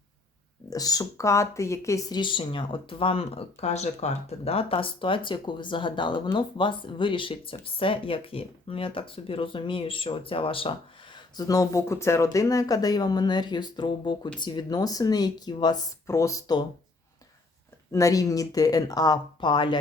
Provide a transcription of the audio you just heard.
Шукати якесь рішення. От вам каже карта, да, та ситуація, яку ви загадали, воно у вас вирішиться все як є. Ну, я так собі розумію, що ця ваша, з одного боку, це родина, яка дає вам енергію, з другого боку, ці відносини, які вас просто на рівні ДНА палять.